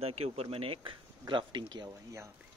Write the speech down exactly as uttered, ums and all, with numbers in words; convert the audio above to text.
के ऊपर मैंने एक ग्राफ्टिंग किया हुआ है यहाँ पे।